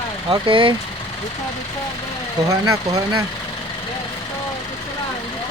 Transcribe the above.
Okay. Dito, dito. Kuha na, kuha na. Dito, dito lang.